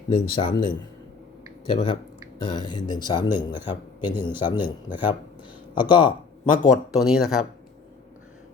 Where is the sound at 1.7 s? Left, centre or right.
Centre.